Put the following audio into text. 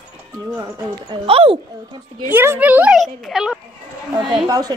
Jú, Ó! Ef þú kemst ekki Ég er að spila leik! Og þegar Bowser.